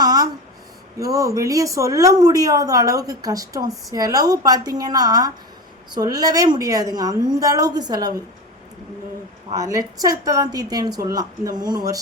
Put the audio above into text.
ஐயோ வெளியே சொல்ல முடியாத அளவுக்கு கஷ்டம். செலவு பார்த்தீங்கன்னா சொல்லவே முடியாதுங்க, அந்த அளவுக்கு செலவு. லட்சத்தை தான் தீர்த்தேன்னு சொல்லலாம் இந்த 3 வருஷம்.